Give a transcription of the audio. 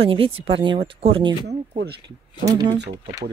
Они, видите, парни, вот корни. Ну, корешки. Угу. Вот топорик.